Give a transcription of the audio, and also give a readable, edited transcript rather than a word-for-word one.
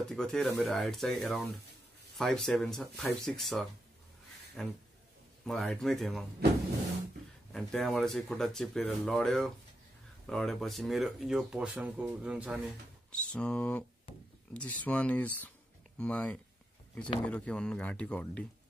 जतिको थिएँ र मेरो हाइट चाहिँ एराउन्ड 5'7" छ, 5'6" छ। एन्ड म हाइटमै थिएँ म। एन्ड त्यहाँबाट चाहिँ खुट्टा चिप्लेर लड्यो। लडेपछि मेरो यो पोर्सनको जुन छ नि, so this one is my, यो चाहिँ मेरो के भन्नु, घाँटीको हड्डी।